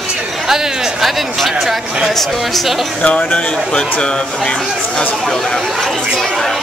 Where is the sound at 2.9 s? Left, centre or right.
Left.